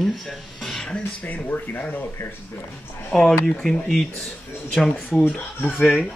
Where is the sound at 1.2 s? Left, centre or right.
Left.